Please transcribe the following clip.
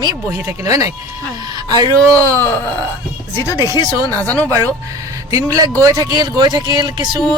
আমি বহি থাকিলোঁ, হয় নাই? আৰু যিটো দেখিছোঁ, নাজানো বাৰু, দিনবিলাক গৈ থাকিল, গৈ থাকিল, কিছু।